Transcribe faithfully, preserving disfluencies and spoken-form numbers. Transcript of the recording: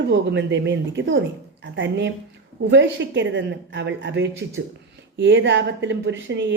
പോകുമെന്ന് ദമയന്തിക്ക് തോന്നി. തന്നെ ഉപേക്ഷിക്കരുതെന്ന് അവൾ അപേക്ഷിച്ചു. ഏതാപത്തിലും പുരുഷനെ.